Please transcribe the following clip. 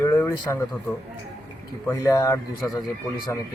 वेळोवेळी सांगत होतो की पहिल्या 8 दिवसाचा जे पोलिसांनी.